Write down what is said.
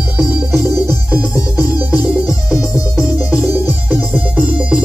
(no speech)